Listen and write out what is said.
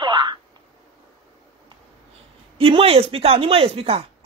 I mu ye speaker, ni mu ye speaker.